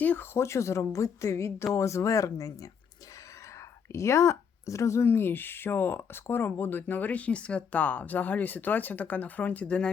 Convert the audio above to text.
Хочу зробити відеозвернення. Я зрозумію, що скоро будуть новорічні свята, взагалі ситуація така на фронті.